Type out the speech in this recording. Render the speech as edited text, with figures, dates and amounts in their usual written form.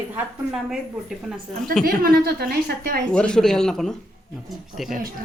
हात पण लांब आहेत, बोटे पण असं. आमचा धीर म्हणत होता नाही सत्य व्हायचं. वर सूट घ्यायला नको ना? नको. ते काय.